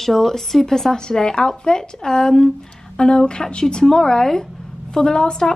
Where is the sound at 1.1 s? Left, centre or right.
Left.